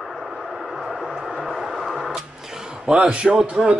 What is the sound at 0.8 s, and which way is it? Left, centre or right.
Music, centre.